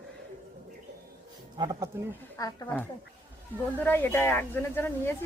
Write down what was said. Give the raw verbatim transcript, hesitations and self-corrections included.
আটা পাত্র নিয়ে। আর একটা পাত্র। বন্ধুরা, এটা একজনের জন্য নিয়েছি।